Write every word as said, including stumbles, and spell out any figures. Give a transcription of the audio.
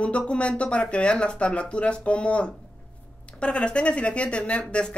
Un documento para que vean las tablaturas como, para que las tengan si las quieren tener descargadas.